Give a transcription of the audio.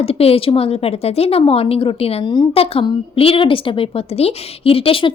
అది పేచి మొదలు పెడుతుంది. నా మార్నింగ్ రొటీన్ అంతా కంప్లీట్గా డిస్టర్బ్ అయిపోతుంది. ఇరిటేషన్.